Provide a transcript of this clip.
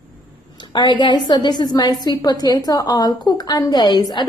Alright guys, so this is my sweet potato all cooked, and guys, I